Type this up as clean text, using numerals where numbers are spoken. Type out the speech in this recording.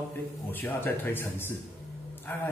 我学校在推程式，啊。